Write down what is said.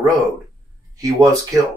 Road, he was killed.